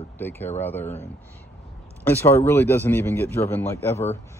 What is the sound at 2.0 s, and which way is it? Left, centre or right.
Speech, centre.